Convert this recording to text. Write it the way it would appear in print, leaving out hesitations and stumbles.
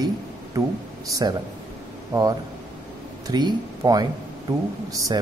327 और 3.27।